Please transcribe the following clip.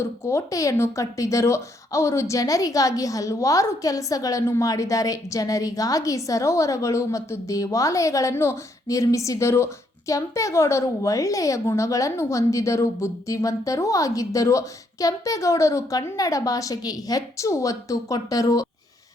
ಕೋಟೆಯನ್ನು ಕಟ್ಟಿದರು. ಅವರು ಜನರಿಗಾಗಿ ಹಲವಾರು ಕೆಲಸಗಳನ್ನು ಮಾಡಿದ್ದಾರೆ. ಜನರಿಗಾಗಿ ಸರೋವರಗಳು ಮತ್ತು ದೇವಾಲಯಗಳನ್ನು ನಿರ್ಮಿಸಿದರು. ಕೆಂಪೇಗೌಡರು ಒಳ್ಳೆಯ ಗುಣಗಳನ್ನು ಹೊಂದಿದರು, ಬುದ್ಧಿವಂತರೂ ಆಗಿದ್ದರು. ಕೆಂಪೇಗೌಡರು ಕನ್ನಡ ಭಾಷೆಗೆ ಹೆಚ್ಚು ಒತ್ತು ಕೊಟ್ಟರು.